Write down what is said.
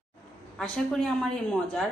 আশা করি আমার এই মজার।